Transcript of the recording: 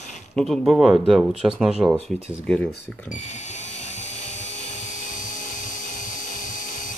Ну, тут бывает, да, вот сейчас нажалось, видите, загорелся экран.